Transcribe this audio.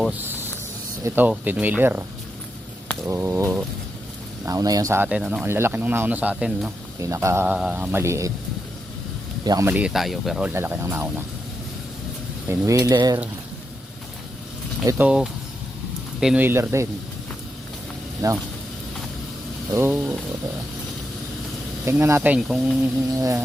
Ito, 10 wheeler. So nauna yan sa atin, ano? Ang lalaki ng nauna sa atin, no? Pinaka maliit. Pinaka maliit tayo pero lalaki ng nauna. 10 wheeler. Ito 10 wheeler din. No. So tingnan natin kung